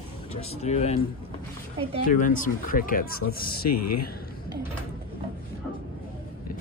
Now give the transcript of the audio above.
Just threw in some crickets. Let's see.